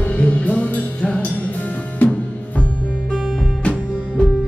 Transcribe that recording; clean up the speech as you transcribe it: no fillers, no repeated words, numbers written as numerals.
You're gonna die.